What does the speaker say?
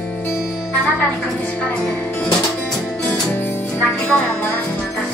あなたに組み敷かれて泣き声を漏らす私。